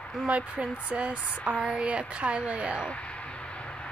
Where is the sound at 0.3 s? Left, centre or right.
Right.